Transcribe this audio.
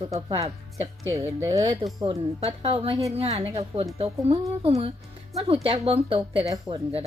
สุขภาพจับเจอเด้อทุกคนป้าเฒ่ามาเฮ็ดงานนี่กับฝนตกคู่มือคู่มือ มันหูจักบ้องตกแต่ละฝนก็ได้.